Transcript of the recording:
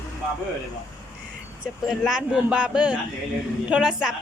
บาร์เบอร์เลยบอก จะเปิดร้านบูมบาร์เบอร์ โทรศัพท์